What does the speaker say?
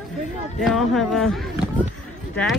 They all have a dagger.